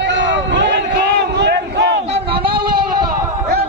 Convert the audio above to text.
Welcome, welcome. Nana welcome.